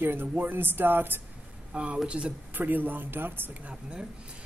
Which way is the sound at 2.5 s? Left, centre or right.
Right.